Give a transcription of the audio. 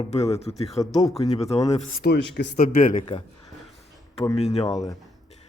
Робили тут і ходовку, нібито вони в стоечки стабеліка поміняли.